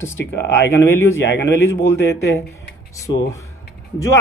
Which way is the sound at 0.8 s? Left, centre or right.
Centre.